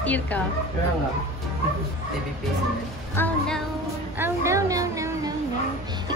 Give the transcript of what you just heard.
Year ka. Kaya nga. TV face niya. Oh no. Oh no, no, no, no, no.